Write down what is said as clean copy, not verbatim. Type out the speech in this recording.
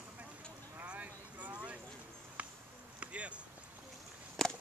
Yes.